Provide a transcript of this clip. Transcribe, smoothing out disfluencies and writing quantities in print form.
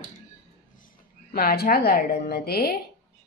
माझ्या गार्डनमध्ये.